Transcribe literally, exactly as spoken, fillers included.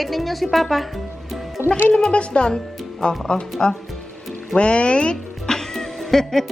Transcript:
Ninyo si Papa. Huwag na kayo lumabas doon. Oh, oh, oh. Wait.